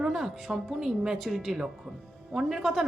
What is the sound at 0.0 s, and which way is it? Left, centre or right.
Speech, centre.